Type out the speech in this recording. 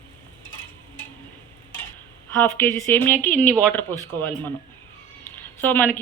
Half KG సేమియాకి ఇన్ని water పోసుకోవాలి మనం. సో మనకి.